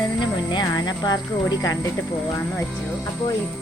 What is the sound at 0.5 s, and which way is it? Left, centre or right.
Music, left.